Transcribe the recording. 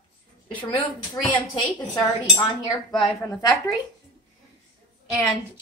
Just remove the 3M tape that's already on here from the factory. And